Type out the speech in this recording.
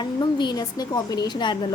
സണ്ണും വീനസിന് combination ആയിരുന്നല്ലോ.